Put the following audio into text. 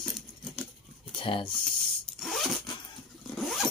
It has.